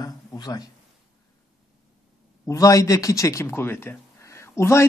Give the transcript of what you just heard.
Uzay. Uzaydaki çekim kuvveti. Uzay.